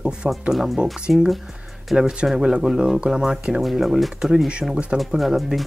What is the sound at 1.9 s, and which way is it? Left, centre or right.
Speech, centre.